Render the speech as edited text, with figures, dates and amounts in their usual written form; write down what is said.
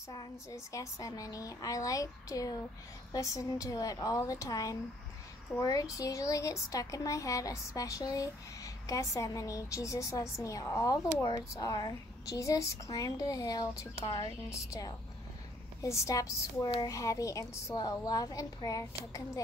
Songs is Gethsemane. I like to listen to it all the time. The words usually get stuck in my head, especially Gethsemane, Jesus loves me. All the words are, Jesus climbed the hill to garden still. His steps were heavy and slow. Love and prayer took him there.